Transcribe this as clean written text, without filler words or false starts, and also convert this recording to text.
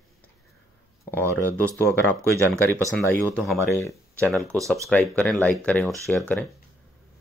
और दोस्तों, अगर आपको ये जानकारी पसंद आई हो तो हमारे चैनल को सब्सक्राइब करें, लाइक करें और शेयर करें।